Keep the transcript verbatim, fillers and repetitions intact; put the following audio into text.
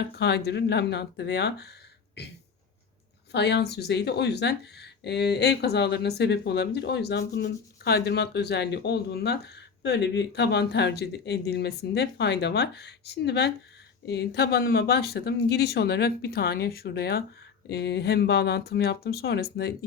Kaydırır laminatta veya fayans yüzeyde. O yüzden e, ev kazalarına sebep olabilir. O yüzden bunun kaydırmaz özelliği olduğundan böyle bir taban tercih edilmesinde fayda var. Şimdi ben e, tabanıma başladım. Giriş olarak bir tane şuraya e, hem bağlantımı yaptım. Sonrasında.